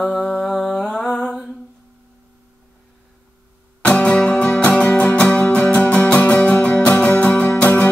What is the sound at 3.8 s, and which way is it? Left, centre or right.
Music, centre.